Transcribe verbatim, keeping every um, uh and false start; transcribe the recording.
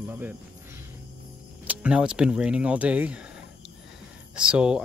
Love it. Now it's been raining all day, so.